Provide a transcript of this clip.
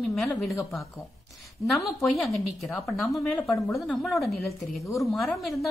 மேல விழுக பார்க்கும். நம்ம போய் அங்க நிக்கிறோம். அப்ப நம்ம மேல படும் பொழுது நம்மளோட நிழல் தெரியுது. ஒரு மரம் இருந்தா.